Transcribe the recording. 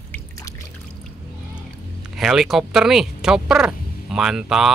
Helikopter nih, chopper. Mantap.